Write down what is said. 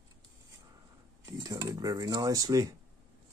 Detail it very nicely.